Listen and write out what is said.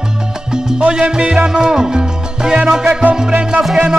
Oye, mira, no quiero que comprendas que no.